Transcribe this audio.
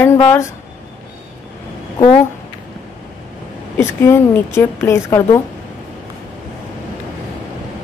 Iron bars को इसके नीचे प्लेस कर दो।